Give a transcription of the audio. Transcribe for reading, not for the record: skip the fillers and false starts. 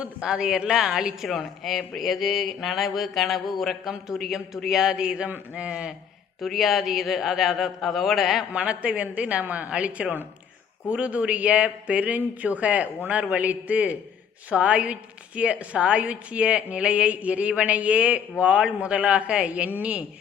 அதையெல்லாம் அழிச்சிடணும். எது? நனவு, கனவு, உறக்கம், துரியம், துரியாதீதம், துரியாதீத அதோட மனத்தை வந்து நாம் அழிச்சிடணும். குருதுரிய பெருஞ்சுக உணர்வளித்து சாயுச்சிய நிலையை இறைவனையே வாழ் முதலாக எண்ணி.